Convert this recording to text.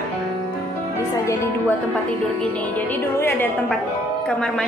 Bisa jadi dua tempat tidur gini. Jadi dulu ada tempat kamar mandi.